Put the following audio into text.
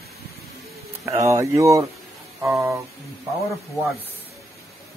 Your power of words.